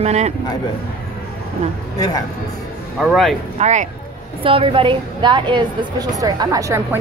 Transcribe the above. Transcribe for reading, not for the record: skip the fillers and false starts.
Minute. I bet. No. It happens. All right. All right. So everybody, that is the special story. I'm not sure I'm pointing.